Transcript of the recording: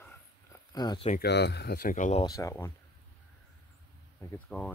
I think I lost that one. I think it's gone.